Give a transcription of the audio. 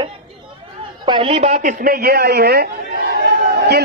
पहली बात इसमें यह आई है कि।